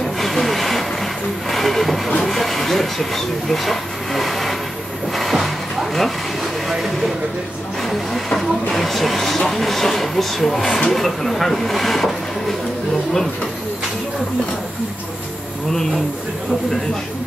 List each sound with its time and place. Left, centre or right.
0.0 s hiss: centre
1.5 s vehicle: centre
2.2 s speech: centre
5.1 s a sound: centre
7.8 s speech: centre
15.7 s speech: centre